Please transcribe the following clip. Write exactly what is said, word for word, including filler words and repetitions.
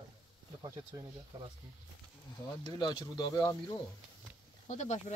یه پاکت سوی نگه خلاص کنیم. فقط دو لاچ رودابه هم میرو. خود باش.